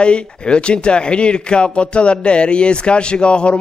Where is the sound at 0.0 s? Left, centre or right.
Left.